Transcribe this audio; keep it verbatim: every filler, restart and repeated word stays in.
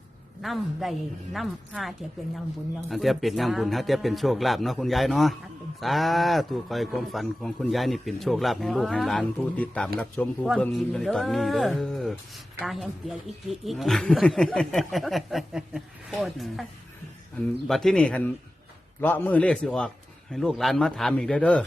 น้ำได้น้ำห้าเทียเป็นยังบุญยัง อันเทียเป็นยังบุญฮะเทียเป็นโชคลาภเนาะคุณยายเนาะสาธุขอให้ความฝันของคุณยายนี่เป็นโชคลาภให้ลูกให้หลานผู้ติดตามรับชมผู้เบิ่งอยู่ในตอนนี้เด้อ ตาแหงเปียกอีกีอีกีโคตร อันบัดที่นี่คันเลาะมือเลขสิออก ให้ลูกหลานมาถามอีกเด้อเด้อ